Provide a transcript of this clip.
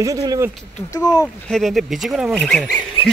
이 정도 걸리면 좀 뜨거워야 되는데 미지근하면 괜찮아요.